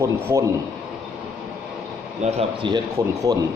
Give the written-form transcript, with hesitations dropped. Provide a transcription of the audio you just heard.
ข้นๆ นะครับ สิเฮ็ดข้นๆ